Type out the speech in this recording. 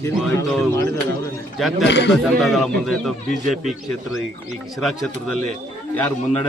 ಆಯಿತು, ಜಾತ್ಯತೀತ ಜನತಾದಳ ಮುಂದೆ ಇತ್ತು. ಬಿಜೆಪಿ ಕ್ಷೇತ್ರ ಈ ಶಿರಾ ಕ್ಷೇತ್ರದಲ್ಲಿ ಯಾರು ಮುನ್ನಡೆ.